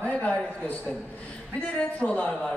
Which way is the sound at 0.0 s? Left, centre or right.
Centre.